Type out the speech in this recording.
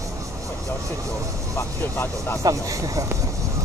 要炫球发炫发球大上去。